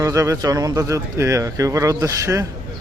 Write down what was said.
যাবে চরমন্তাজে খেপুপাড়ার উদ্দেশ্যে।